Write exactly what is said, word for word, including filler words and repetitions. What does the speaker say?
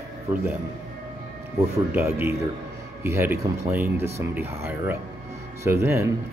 for them or for Doug either. He had to complain to somebody higher up. So then